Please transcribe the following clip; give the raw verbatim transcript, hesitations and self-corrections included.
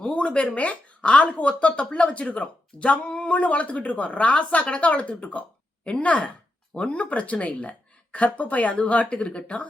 மூணு பேருமே ஆளுக்கு ஒத்த ஒத்த புள்ள வச்சிருக்கிறோம். ஜம்முன்னு வளர்த்துக்கிட்டு இருக்கோம். ராசா கணக்கா வளர்த்துக்கிட்டு இருக்கோம். என்ன ஒன்னும் பிரச்சனை இல்லை. கர்ப்பப்பை அது பாட்டுக்கு இருக்கட்டும்.